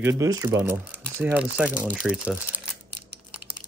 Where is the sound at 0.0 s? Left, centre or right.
Centre.